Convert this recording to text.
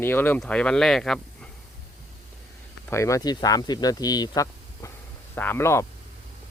นี้ก็เริ่มถอยวันแรกครับ ถอยมาที่ 30 นาทีสัก 3 รอบ